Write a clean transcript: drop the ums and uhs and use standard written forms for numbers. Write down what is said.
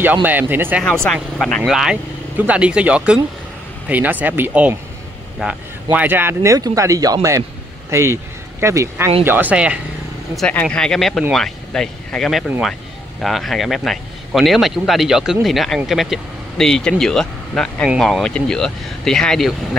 Vỏ mềm thì nó sẽ hao xăng và nặng lái. Chúng ta đi cái vỏ cứng thì nó sẽ bị ồn. Đó. Ngoài ra nếu chúng ta đi vỏ mềm thì cái việc ăn vỏ xe nó sẽ ăn hai cái mép bên ngoài. Đây, hai cái mép bên ngoài. Đó, hai cái mép này. Còn nếu mà chúng ta đi vỏ cứng thì nó ăn cái mép đi chính giữa, nó ăn mòn ở chính giữa. Thì hai điều.